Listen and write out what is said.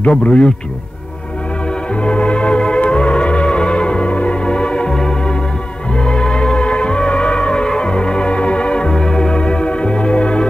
Dobro jutro.